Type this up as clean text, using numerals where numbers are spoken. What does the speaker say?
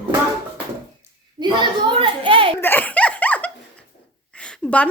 নিজের বউরে এই।